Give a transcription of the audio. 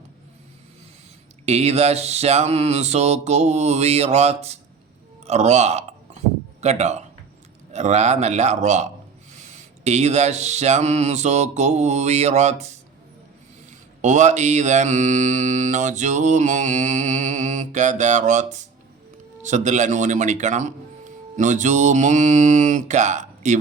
ഇദ ശംസു കുവിറത്, റ കേട്ടോ, റ എന്നല്ല റ. ഇദ ശംസു കുവിറത് വഇദ നുജൂമു കദറത്. ശ്രദ്ധയുള്ള നൂന് മണിക്കണം. നുജൂമും ക.